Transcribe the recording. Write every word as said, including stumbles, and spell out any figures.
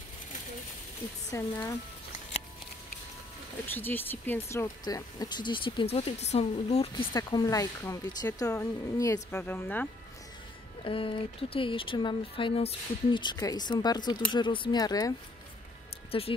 I cena trzydzieści pięć złotych. trzydzieści pięć złotych i to są lurki z taką lajkrą, wiecie, to nie jest bawełna. E, tutaj jeszcze mamy fajną spódniczkę i są bardzo duże rozmiary. Też.